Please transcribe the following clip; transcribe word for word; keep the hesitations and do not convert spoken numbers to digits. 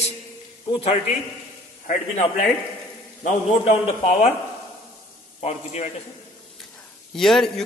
two thirty had been applied. Now note down the power. Power किती watt आहे sir? Here you.